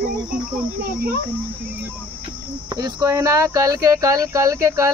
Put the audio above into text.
इसको है ना कल के कल, कल के कल।